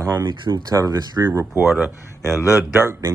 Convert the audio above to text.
Homie Truth Teller, the street reporter, and Lil Durk then.